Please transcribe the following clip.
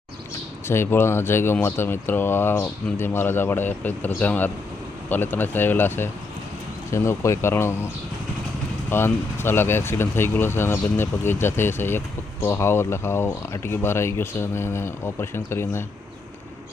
જય ભોળાનાથ, જય ગૌ માતા. મિત્રો, આ નંદી મહારાજ આપણે પવિત્ર ધામ પાલીતાણાથી આવેલા છે, જેનું કોઈ કારણ વાહન ચાલક એક્સિડન્ટ થઈ ગયેલો છે અને બંને પગ ઈજા થઈ છે. એક પગ તો હાવ એટલે હાવ આટકી બહાર આવી ગયો છે અને એને ઓપરેશન કરીને.